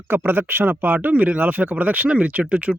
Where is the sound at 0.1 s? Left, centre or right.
Right.